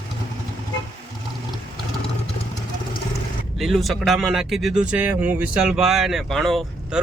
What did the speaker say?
લીલું સકડામાં નાખી દીધું છે. હું, વિશાલભાઈ અને ભાણો.